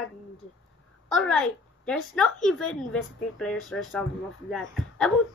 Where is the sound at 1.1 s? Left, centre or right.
Centre.